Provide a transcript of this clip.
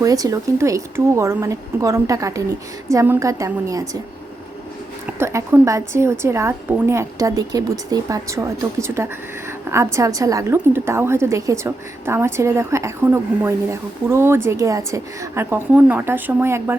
হয়েছিল, কিন্তু একটুও গরম মানে গরমটা কাটেনি, যেমনকার তেমনই আছে। তো এখন বাজছে হচ্ছে রাত 12:45, দেখে বুঝতেই পারছো হয়তো কিছুটা আবঝা আবঝা লাগলো, কিন্তু তাও হয়তো দেখেছো। তো আমার ছেলে দেখো এখনও ঘুমোয়নি, দেখো পুরো জেগে আছে। আর কখন 9টার সময় একবার।